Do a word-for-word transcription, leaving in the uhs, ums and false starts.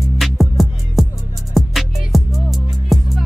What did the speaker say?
इस।